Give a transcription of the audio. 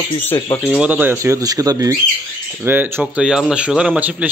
Yüksek. Bakın yuvada da yatıyor. Dışkı da büyük. Ve çok da iyi anlaşıyorlar ama çiftleşiyor.